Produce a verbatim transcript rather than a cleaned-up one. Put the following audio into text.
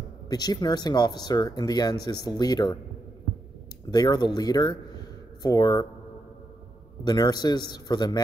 The chief nursing officer, in the end, is the leader. They are the leader for the nurses, for the